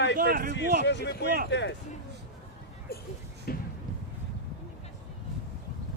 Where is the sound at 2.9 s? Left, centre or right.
Left.